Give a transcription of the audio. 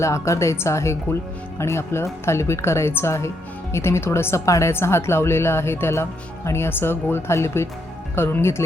आकार द्यायचा आहे गोल आणि आपलं थालीपीठ करायचं आहे. इथे मी थोडंसं पाण्याचा हात लावलेला आहे त्याला आणि असं गोल थालीपीठ करून घेतले.